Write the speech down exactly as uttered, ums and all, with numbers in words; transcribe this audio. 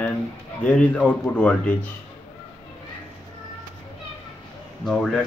And there is output voltage. Now let's